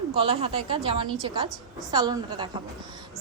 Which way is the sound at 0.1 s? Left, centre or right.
Centre.